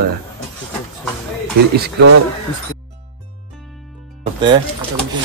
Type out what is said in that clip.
है। फिर इसको होते हैं।